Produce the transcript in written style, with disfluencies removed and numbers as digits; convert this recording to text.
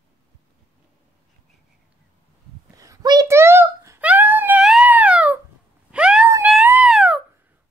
We do? Oh no! Oh no!